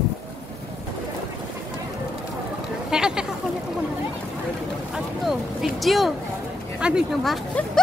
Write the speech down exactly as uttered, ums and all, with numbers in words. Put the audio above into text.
Ato, video. Ano yun ba?